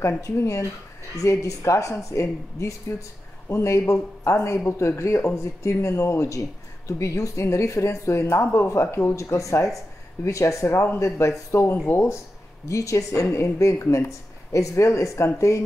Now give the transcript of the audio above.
Continuing their discussions and disputes, unable to agree on the terminology to be used in reference to a number of archaeological sites which are surrounded by stone walls, ditches and embankments, as well as